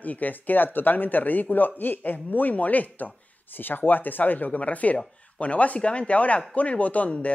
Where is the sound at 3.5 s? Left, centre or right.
Left.